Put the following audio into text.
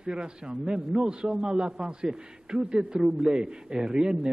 Même non seulement la pensée, tout est troublé et rien n'est.